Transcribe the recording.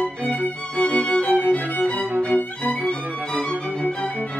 (no speech)